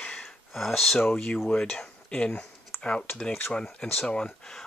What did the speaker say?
So you would in, out to the next one, and so on.